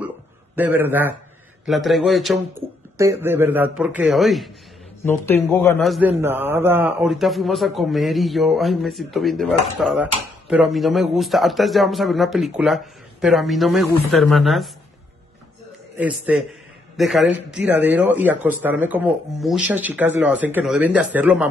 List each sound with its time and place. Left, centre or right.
0.6 s a man's voice: centre
16.0 s a man's voice: centre